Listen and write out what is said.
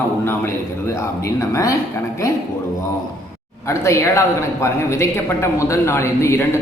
உண்ணாமல் இருக்கிறது அப்படின்னு நம்ம கணக்கு போடுவோம். அடுத்த ஏழாவது கணக்கு பாருங்க. விதைக்கப்பட்ட முதல் நாளிலிருந்து 2